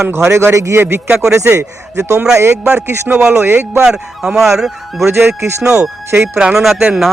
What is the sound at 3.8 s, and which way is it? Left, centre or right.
Speech, centre.